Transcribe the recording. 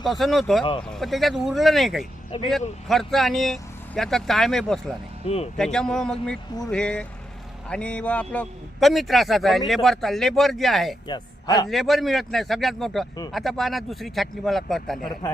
तसं नव्हतं, हो, हो. पण त्याच्यात उरलं नाही काही, म्हणजे खर्च आणि याचा ताळमेळ बसला नाही. त्याच्यामुळं मग मी तूर हे आणि बा आपलं कमी त्रासाचं आहे, लेबर जे आहे, आज लेबर मिळत नाही सगळ्यात मोठं. आता पहा ना, दुसरी छाटणी मला करता नाही आली.